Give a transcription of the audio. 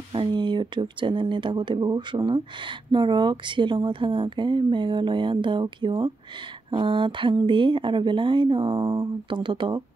Ani YouTube channel ni takhuk tei bukhuk songno norok Shillong o thangkhe Meghalaya Dawki o thangdi aro belai no tongthotok.